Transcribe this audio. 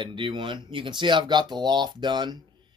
And do one. You can see I've got the loft done.